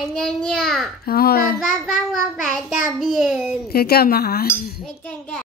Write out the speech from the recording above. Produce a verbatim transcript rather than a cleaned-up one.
尿尿，然后爸爸帮我摆大便，可以干嘛？来看看。